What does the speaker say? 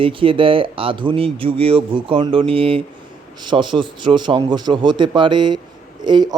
দেখিয়ে দেয় আধুনিক যুগেও ভূখণ্ড নিয়ে সশস্ত্র সংঘর্ষ হতে পারে। এই।